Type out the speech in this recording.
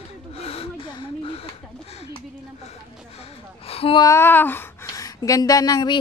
Pag may bunga dyan, mamimitas ka. Hindi ka nabibili ng pagkain sa baba. Wow! Ganda ng